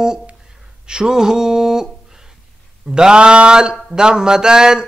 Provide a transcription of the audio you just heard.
شهو. دال ضمتين.